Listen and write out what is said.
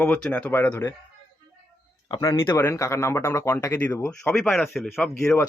হচ্ছে না এত পায়রা ধরে। আপনারা নিতে পারেন, কাকার নাম্বারটা আমরা কন্ট্যাক্টে দিয়ে দেবো। সবই পায়রা ছেলে, সব গেরোয়া।